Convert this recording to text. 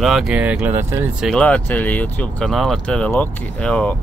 Drage gledateljice i gledatelji YouTube kanala TV Loki, evo.